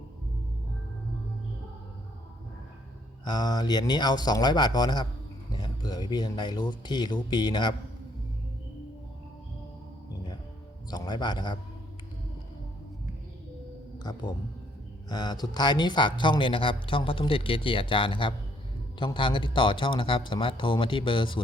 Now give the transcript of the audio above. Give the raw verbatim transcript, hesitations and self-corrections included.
เหรียญนี้เอา สองร้อย บาทพอนะครับนะฮะเผื่อพี่ๆท่านใดรู้ที่รู้ปีนะครับ นี่นะสองร้อย บาทนะครับ ครับผม สุดท้ายนี้ฝากช่องเนี่ยนะครับ ช่องพระสมเด็จเกจิอาจารย์นะครับ ช่องทางการติดต่อช่องนะครับ สามารถโทรมาที่เบอร์